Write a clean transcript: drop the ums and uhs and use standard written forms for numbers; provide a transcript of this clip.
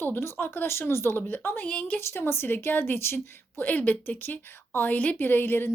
olduğunuz arkadaşlarınız da olabilir. Ama yengeç temasıyla geldiği için bu elbette ki aile bireylerinden.